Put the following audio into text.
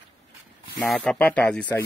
Na akapata hazisaidii.